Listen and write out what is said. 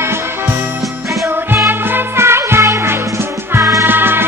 ประดูแดงเหมือนสายใยให้ผูกพัน